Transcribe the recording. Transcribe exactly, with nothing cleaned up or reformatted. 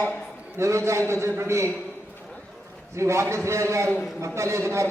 నిర్వహించడానికి వచ్చినటువంటి శ్రీ వాకిటి శ్రీహరి గారు, మక్తల్ నియోజకవర్గ.